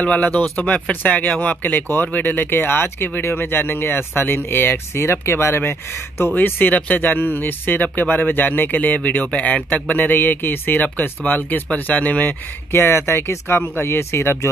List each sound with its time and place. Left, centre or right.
0.0 s speech: centre; by 6.3 s left
6.3 s speech: left
12.7 s speech: left